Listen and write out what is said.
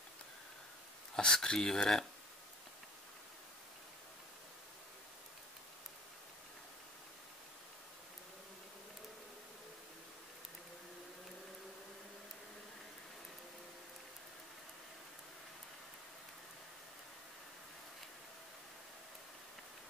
A scrivere.